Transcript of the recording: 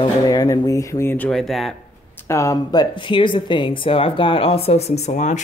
Over there, and then we enjoyed that. But here's the thing. So I've got also some cilantro.